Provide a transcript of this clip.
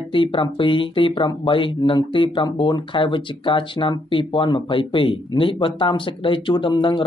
ទី7 ទី8 និងទី9 ខែវិច្ឆិកា ឆ្នាំ2022។ នេះបើតាមសេចក្តីជូនដំណឹង។